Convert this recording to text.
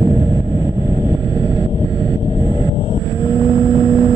(no speech)